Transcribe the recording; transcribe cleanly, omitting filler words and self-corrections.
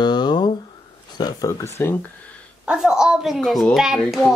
It's not focusing. Also open this bad boy.